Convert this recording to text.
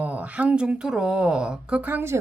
항중투로 극황색.